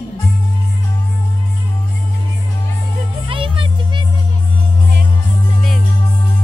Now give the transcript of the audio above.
అయ్యి మర్చిపోయింది. లేదు.